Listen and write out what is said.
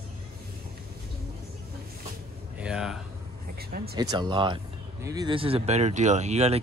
Yeah. Expensive. It's a lot. Maybe this is a better deal. You got to